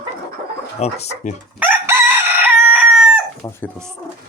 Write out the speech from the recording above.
Al kızım ye. Afiyet olsun.